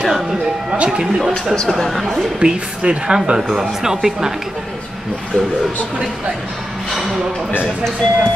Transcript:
Chicken, octopus with a beef lid hamburger on It's not a Big Mac. Not Golos. Yeah.